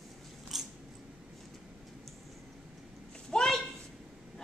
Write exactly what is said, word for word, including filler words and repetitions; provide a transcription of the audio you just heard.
Wait!